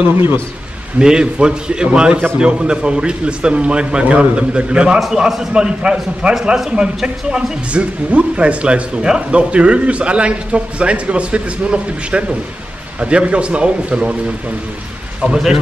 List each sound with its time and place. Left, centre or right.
0.0 s a man's voice: right
0.9 s a man's voice: centre
7.7 s a man's voice: right
15.2 s a man's voice: centre